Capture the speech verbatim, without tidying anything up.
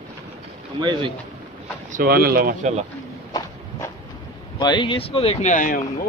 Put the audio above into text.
Amazing, सुभान अल्लाह, माशाल्लाह। भाई इसको देखने आए हैं हम।